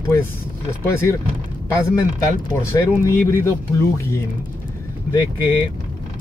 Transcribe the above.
Pues les puedo decir, paz mental por ser un híbrido plug-in, de que